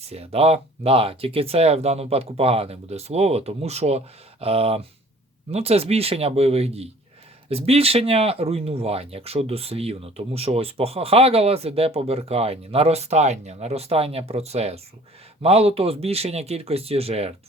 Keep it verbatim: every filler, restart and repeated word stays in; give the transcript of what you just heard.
Да? Да, тільки це в даному випадку погане буде слово, тому що е, ну, це збільшення бойових дій. Збільшення руйнувань, якщо дослівно, тому що ось по Хагалас іде по Беркані, наростання, наростання процесу. Мало того, збільшення кількості жертв.